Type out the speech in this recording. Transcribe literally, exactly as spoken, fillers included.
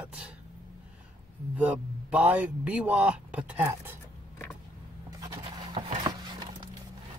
The Biwaa Patat.